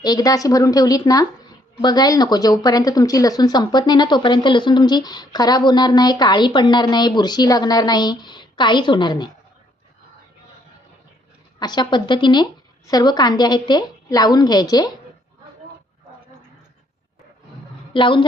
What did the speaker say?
एकदा अशी भरून ठेवलीत ना, बघायला नको. जोपर्यंत तुमची लसूण संपत नाही ना तोपर्यंत लसूण तुमची खराब होणार नाही, काळी पडणार नाही, बुरशी लागणार नाही, काहीच होणार नाही. अशा पद्धतीने सर्व कांदे आहेत ते लावून घ्यायचे. लावून.